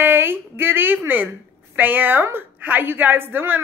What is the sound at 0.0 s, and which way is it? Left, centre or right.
A woman's voice, right.